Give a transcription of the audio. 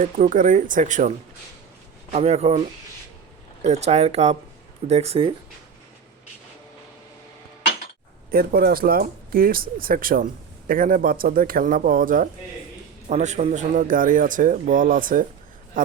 Crockery section. আমি এখন চায়ের কাপ দেখছি। এরপরে আসলাম কিডস সেকশন। এখানে বাচ্চাদের খেলনা পাওয়া যায়। অনেক সুন্দর সুন্দর গাড়ি আছে, বল আছে। আর।